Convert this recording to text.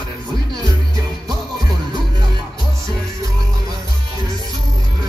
El Winner, todo Toluca famoso.